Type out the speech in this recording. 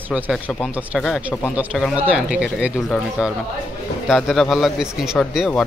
রয়েছে 150 টাকা। 150 টাকার মধ্যে অ্যান্টিকের এই দুলটাও নিতে পারবেন। যার যেটা ভালো লাগবে স্ক্রিনশট দিয়ে।